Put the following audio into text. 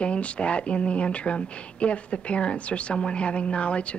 Change that in the interim if the parents or someone having knowledge of